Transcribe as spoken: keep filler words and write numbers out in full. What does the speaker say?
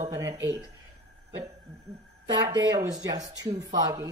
Open at eight. But that day it was just too foggy.